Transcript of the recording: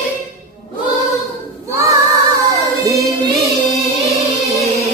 الظالمين.